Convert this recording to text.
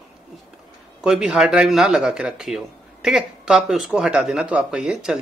कोई भी hard drive ना लगा के रखी हो, ठीक है, तो आप उसको हटा देना तो आपका ये चल।